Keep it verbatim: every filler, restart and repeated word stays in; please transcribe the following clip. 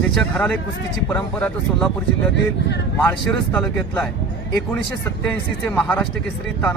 ज्याच्या घराला एक कुस्तीची परंपरा, तो सोलापूर जिल्ह्यातील माळशिरस तालुक्यातला आहे. एकोणीसशे सत्याऐंशीचे महाराष्ट्र केसरी ताना.